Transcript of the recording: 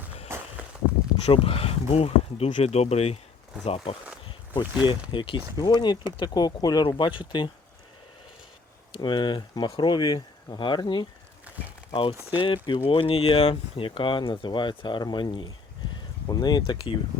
Щоб був дуже добрий запах. Ось є якісь півонії тут такого кольору, бачите? Махрові гарні. А ось це півонія, яка називається Армані. У неї такий